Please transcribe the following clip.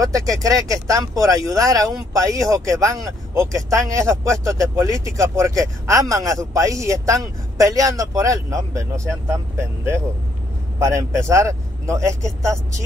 Que cree que están por ayudar a un país o que van o que están en esos puestos de política porque aman a su país y están peleando por él. No, hombre, no sean tan pendejos. Para empezar, no es que estás chido.